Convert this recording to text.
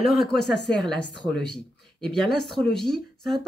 Alors à quoi ça sert l'astrologie? Eh bien l'astrologie, ça va pas